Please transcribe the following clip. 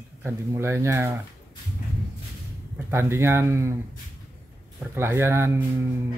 Akan dimulainya pertandingan perkelahian.